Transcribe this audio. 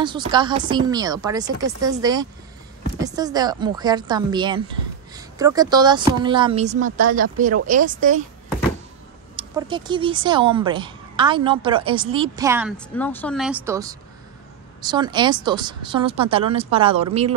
Sus cajas sin miedo. Parece que este es de mujer también. Creo que todas son la misma talla, pero este, porque aquí dice hombre. Ay, no, pero sleep pants. No son estos. Son estos. Son los pantalones para dormir.